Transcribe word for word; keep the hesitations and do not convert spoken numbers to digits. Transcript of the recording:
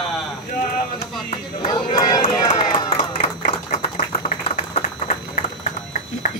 पुढच्या वर्षी.